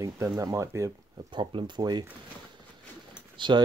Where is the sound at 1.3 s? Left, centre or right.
Right.